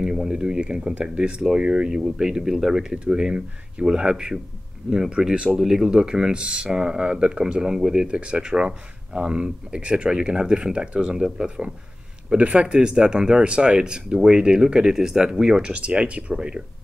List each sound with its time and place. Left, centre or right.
0.0 s speech: centre
5.6 s speech: centre; by 12.7 s right
12.7 s speech: centre